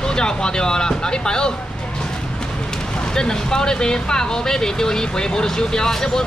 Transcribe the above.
拄则有看到啊啦，来120。这两包咧卖150，买袂著鱼皮，无就收掉啊！这无。